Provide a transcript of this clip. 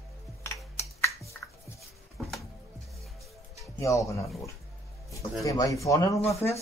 Hier auch in der Not. Jetzt drehen wir hier vorne nochmal fest.